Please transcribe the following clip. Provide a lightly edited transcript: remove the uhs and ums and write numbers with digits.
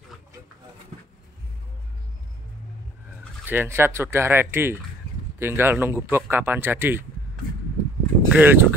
Genset sudah ready, tinggal nunggu box kapan jadi. Grill juga.